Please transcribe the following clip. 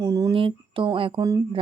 উনুনে তো এখন।